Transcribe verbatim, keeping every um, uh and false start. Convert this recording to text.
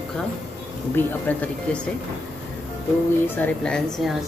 भी अपने तरीके से। तो ये सारे प्लान्स हैं आज।